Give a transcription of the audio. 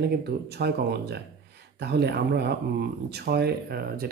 কিন্তু 6 কমন যায়। তাহলে আমরা 6 যেটা।